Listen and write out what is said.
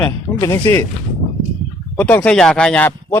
มันเป็นจังซี่ บ่ต้องใส่ยาฆ่าหญ้าบ่